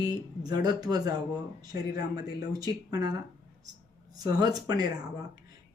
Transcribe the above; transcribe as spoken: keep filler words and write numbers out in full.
जडत्व जावं, शरीरामध्ये लवचिकपणा सहजपणे राहावा.